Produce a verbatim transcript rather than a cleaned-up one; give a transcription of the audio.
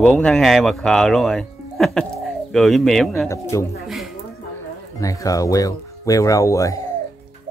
Bốn tháng hai mà khờ luôn rồi. Cười với mỉm nữa. Tập trung. Này khờ queo, queo râu rồi.